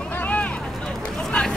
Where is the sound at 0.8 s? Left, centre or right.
Centre.